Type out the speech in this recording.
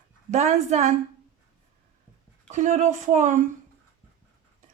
Benzen, kloroform,